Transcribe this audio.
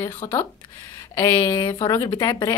خطبت، فالراجل بتاع البراقع.